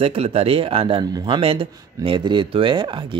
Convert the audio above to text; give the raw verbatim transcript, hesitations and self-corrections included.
Secretary Adan Mohamed nethiritwe.